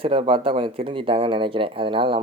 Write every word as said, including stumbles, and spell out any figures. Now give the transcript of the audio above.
பேசுகிறத பார்த்தா கொஞ்சம் திருந்திட்டாங்கன்னு நினைக்கிறேன். அதனால்.